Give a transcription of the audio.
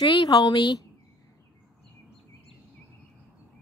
Street, homie.